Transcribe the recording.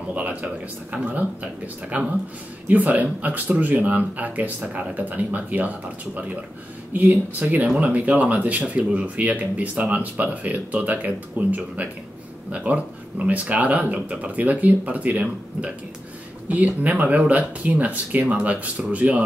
Modelatge d'aquesta càmera, d'aquesta cama, i ho farem extrusionant aquesta cara que tenim aquí a la part superior. I seguirem una mica la mateixa filosofia que hem vist abans per a fer tot aquest conjunt d'aquí, d'acord? Només que ara, en lloc de partir d'aquí, partirem d'aquí. I anem a veure quin esquema d'extrusió.